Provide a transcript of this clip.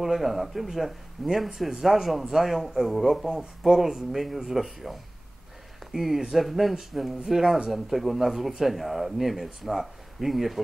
Polega na tym, że Niemcy zarządzają Europą w porozumieniu z Rosją. I zewnętrznym wyrazem tego nawrócenia Niemiec na linię